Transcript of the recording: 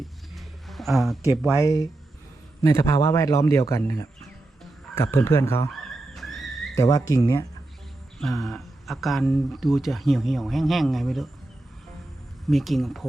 เก็บไว้ ในสภาวะแวดล้อมเดียวกันนะครับ กับเพื่อนๆเขา แต่ว่ากิ่งเนี้ย อาการดูจะเหี่ยวๆแห้งๆไงไม่รู้ มีกิ่งโผ